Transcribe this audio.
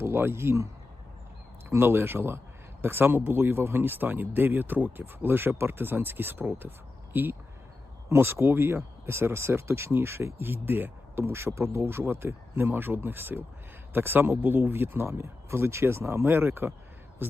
Була їм, належала. Так само було і в Афганістані 9 років, лише партизанський спротив. І Московія, СРСР точніше, йде, тому що продовжувати нема жодних сил. Так само було у В'єтнамі. Величезна Америка з